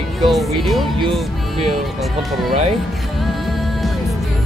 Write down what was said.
Go with you, you feel uncomfortable, right?